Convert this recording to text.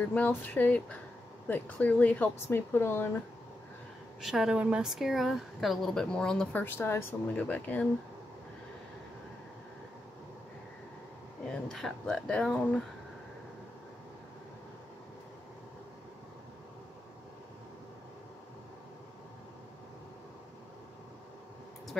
Mouth shape that clearly helps me put on shadow and mascara. Got a little bit more on the first eye, so I'm gonna go back in and tap that down. It's